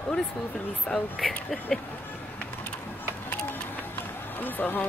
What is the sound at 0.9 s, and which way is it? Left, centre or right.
Speech, centre.